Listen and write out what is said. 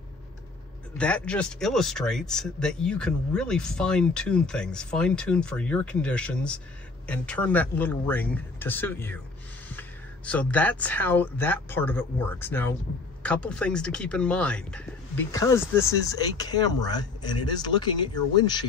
That just illustrates that you can really fine-tune things, fine-tune for your conditions, and turn that little ring to suit you. So that's how that part of it works. Now, a couple things to keep in mind. Because this is a camera and it is looking at your windshield,